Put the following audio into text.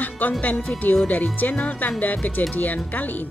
Konten video dari channel Tanda Kejadian kali ini.